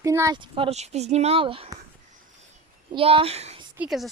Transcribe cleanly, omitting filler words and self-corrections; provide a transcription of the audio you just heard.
Пенальті, коротше, пізнімали. Я скільки за